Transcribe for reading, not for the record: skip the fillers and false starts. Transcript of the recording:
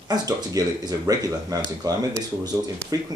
As Dr. Gilley is a regular mountain climber, this will result in frequent